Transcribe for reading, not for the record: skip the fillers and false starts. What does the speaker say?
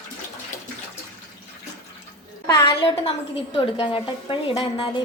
പാനിലോട്ട് നമുക്കിത് ഇട്ട് കൊടുക്കാം കേട്ടോ. ഇപ്പോഴും ഇടാം, എന്നാലേ.